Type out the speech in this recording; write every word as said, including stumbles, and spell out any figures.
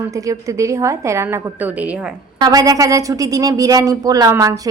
ঘুম থেকে উঠতে দেরি হয়, তাই রান্না করতেও দেরি হয়। সবাই দেখা যায় ছুটি দিনে বিরিয়ানি, পোলাও, মাংস।